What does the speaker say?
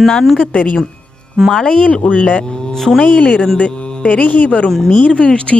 நன்கு தெரியும். மலையில் உள்ள சுனையிலிருந்து பெருகி வரும் நீர்வீழ்ச்சி.